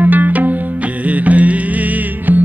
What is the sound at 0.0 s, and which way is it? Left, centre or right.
Music, right.